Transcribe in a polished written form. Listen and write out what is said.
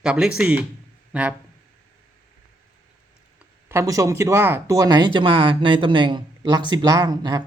กับเลข4นะครับ ท่านผู้ชมคิดว่าตัวไหนจะมาในตำแหน่งหลัก10ล่างนะครับ